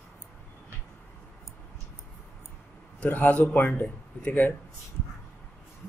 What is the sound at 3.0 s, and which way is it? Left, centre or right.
A man's voice, left.